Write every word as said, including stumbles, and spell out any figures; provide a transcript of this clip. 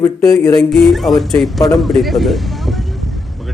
விட்டு இறங்கி அவற்றை படம் பிடிப்பது.